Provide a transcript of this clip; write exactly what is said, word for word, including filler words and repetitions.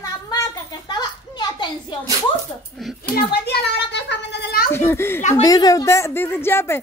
Una marca que estaba, mi atención puso. Y la Wendy a la hora que está del audio. La Wendy dice usted, dice Chepe.